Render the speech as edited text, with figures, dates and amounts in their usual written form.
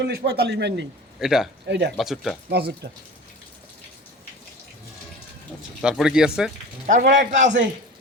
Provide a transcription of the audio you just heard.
40-45 mine নেই। এটা? এইটা। বাছুরটা? বাছুরটা। আচ্ছা, তারপরে কি আছে? তারপরে একটা আছে।